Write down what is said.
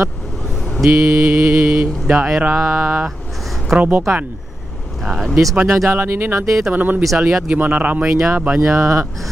Di daerah Kerobokan. Nah, di sepanjang jalan ini nanti teman-teman bisa lihat gimana ramainya, banyak